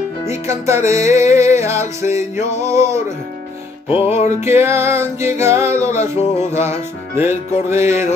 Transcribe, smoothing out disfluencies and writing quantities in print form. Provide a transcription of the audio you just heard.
Y cantaré al Señor, porque han llegado las bodas del Cordero.